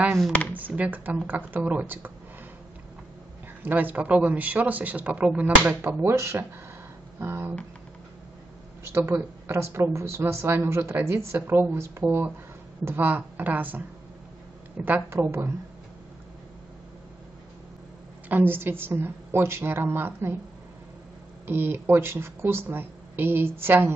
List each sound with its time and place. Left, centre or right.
0.3 s speech: left
0.6 s speech: right
3.6 s speech: right
9.1 s speech: right
15.0 s speech: right
18.3 s speech: right
21.5 s speech: right